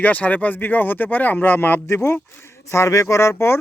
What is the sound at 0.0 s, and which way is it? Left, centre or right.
Speech, left.